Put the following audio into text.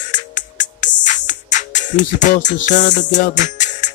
We supposed to shine together.